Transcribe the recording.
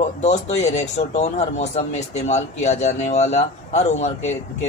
दोस्तों, ये रेक्सोटोन हर मौसम में इस्तेमाल किया जाने वाला, हर उम्र के।